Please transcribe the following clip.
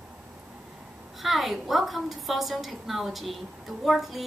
Hi, welcome to Phoseon Technology, the world